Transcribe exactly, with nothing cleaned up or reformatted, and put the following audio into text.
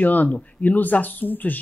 E nos assuntos.